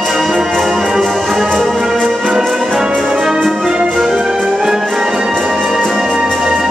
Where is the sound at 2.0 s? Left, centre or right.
Centre.